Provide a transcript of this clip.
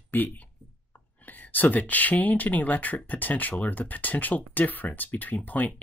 B. So the change in electric potential, or the potential difference between point